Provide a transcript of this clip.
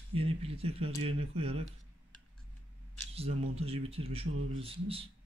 Yeni pili tekrar yerine koyarak siz de montajı bitirmiş olabilirsiniz.